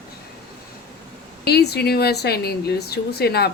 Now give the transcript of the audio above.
Please universe and angels, choose an.